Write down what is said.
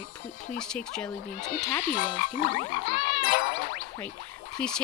Please take jelly beans. Ooh, Tabby Love. Give me that. Right. Please take.